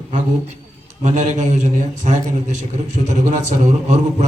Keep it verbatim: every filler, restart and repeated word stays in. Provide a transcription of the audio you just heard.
ಹಾಗೂ ಮನ್ರೇಗಾ ಯೋಜನೆಯ ಸಹಾಯಕ ನಿರ್ದೇಶಕರು ಶ್ರೀಯುತ ರಘುನಾಥ್ ಸರ್ ಅವರು, ಅವ್ರಿಗೂ ಕೂಡ.